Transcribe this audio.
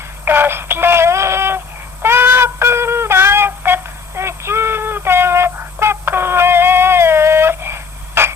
Gözleri bakın bakın üçün dolu bakıyor.